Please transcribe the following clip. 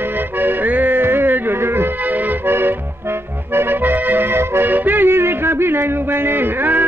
Dodo. Beni kabila yubale.